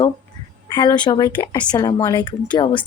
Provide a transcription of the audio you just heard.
Hello সবাইকে, আসসালামু আলাইকুম। কি অবস্থা?